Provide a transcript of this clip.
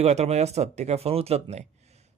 क्वार्टरमध्ये असतात ते काय फोन उचलत नाही.